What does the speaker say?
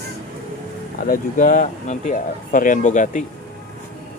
Ada juga nanti varian Bogati.